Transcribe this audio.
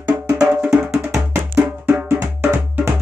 (no speech)